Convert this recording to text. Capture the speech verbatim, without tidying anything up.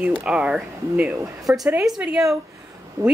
You are new. For today's video, we